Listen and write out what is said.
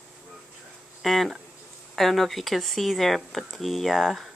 And I don't know if you can see there, but the